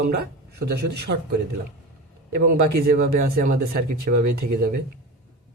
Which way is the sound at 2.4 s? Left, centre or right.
Right.